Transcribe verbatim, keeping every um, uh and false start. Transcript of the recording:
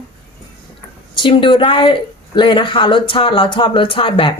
ชิมดูได้เลยนะคะ รสชาติเราชอบรสชาติแบบ